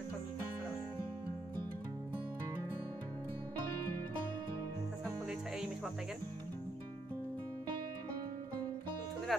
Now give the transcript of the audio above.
Mi baksa da·ode. Sasan kole cha·e mesokataigen. Chone.